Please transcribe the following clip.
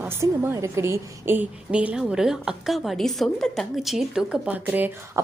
அசிங்கமா இருக்குடி. ஏய் நீ எல்லாம் ஒரு அக்காவாடி, சொந்த தங்கச்சியை தூக்க பாக்குற.